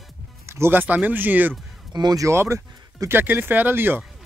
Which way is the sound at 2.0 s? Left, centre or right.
Right.